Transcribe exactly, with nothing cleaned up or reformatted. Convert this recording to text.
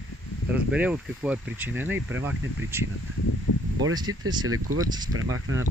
Разбере от какво е причинена и премахне причината. Болестите се лекуват с премахване на